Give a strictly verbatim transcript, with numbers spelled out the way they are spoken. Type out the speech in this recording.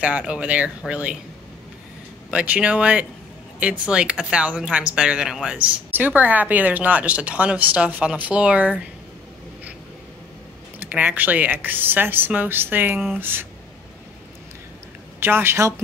That over there, really. But you know what? It's like a thousand times better than it was. Super happy there's not just a ton of stuff on the floor. I can actually access most things. Josh helped